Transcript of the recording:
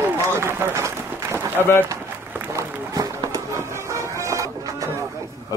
Evet.